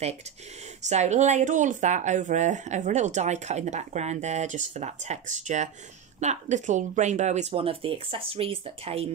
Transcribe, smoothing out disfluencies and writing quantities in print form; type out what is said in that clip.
So layered all of that over a little die cut in the background there, just for that texture. That little rainbow is one of the accessories that came.